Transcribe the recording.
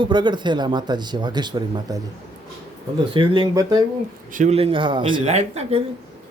પ્રગટ થયેલા માતાજી છે વાઘેશ્વરી માતાજી. ઓલું શિવલિંગ બતાવ્યું? શિવલિંગ, હા. લાઈટ ના કરી.